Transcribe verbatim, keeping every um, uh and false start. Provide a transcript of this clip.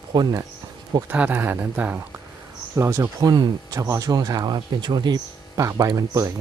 พ่นน่ะพวกธาตุอาหารต่างๆ เราจะพ่นเฉพาะช่วงเช้าเป็นช่วงที่ปากใบมันเปิด